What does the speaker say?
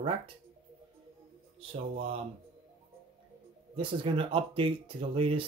Correct. So this is going to update to the latest.